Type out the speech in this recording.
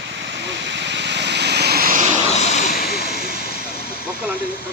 బొక్కలు అంటే.